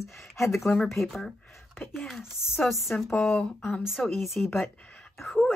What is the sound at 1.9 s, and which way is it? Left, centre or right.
Speech, centre.